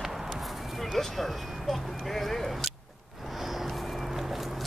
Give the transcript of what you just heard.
Dude, this car is fucking badass.